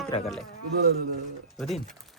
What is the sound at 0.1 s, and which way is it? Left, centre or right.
Speech, centre.